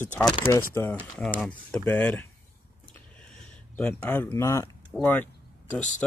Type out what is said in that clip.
To top dress the bed, but I do not like the stuff.